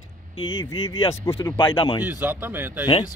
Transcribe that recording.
E vive às custas do pai e da mãe. Exatamente, é isso.